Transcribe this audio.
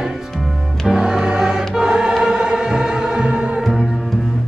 Blackbird.